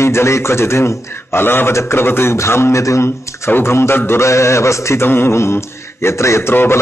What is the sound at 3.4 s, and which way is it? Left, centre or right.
A man's voice, left.